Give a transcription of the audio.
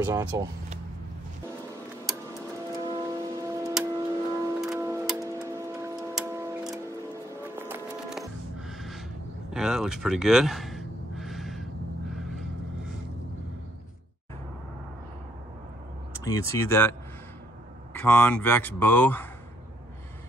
Horizontal. Yeah, that looks pretty good. You can see that convex bow.